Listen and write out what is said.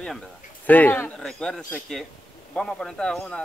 Bien, ¿verdad? Sí. Pero recuérdese que vamos a presentar a una.